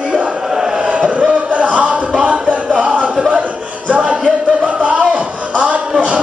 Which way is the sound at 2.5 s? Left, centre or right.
Right.